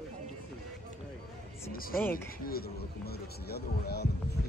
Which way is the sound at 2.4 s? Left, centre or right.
Left.